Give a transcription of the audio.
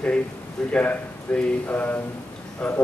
We get the